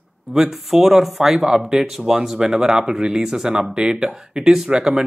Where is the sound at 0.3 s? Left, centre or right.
Centre.